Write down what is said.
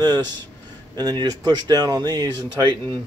This, and then you just push down on these and tighten.